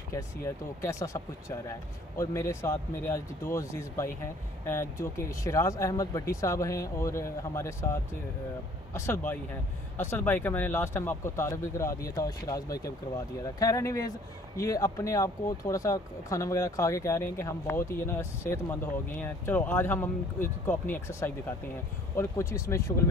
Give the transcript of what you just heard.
कैसी है, तो कैसा सब कुछ चल रहा है। और मेरे साथ मेरे आज दो अजीज़ भाई हैं जो कि शिराज़ अहमद भट्टी साहब हैं और हमारे साथ असद भाई हैं। असद भाई का मैंने लास्ट टाइम आपको तारुफ़ भी करा दिया था और शिराज़ भाई का भी करवा दिया था। खैर एनीवेज़, ये अपने आप को थोड़ा सा खाना वगैरह खा के कह रहे हैं कि हम बहुत ही ना सेहतमंद हो गए हैं। चलो आज हम इनको अपनी एक्सरसाइज दिखाते हैं और कुछ इसमें शुगल।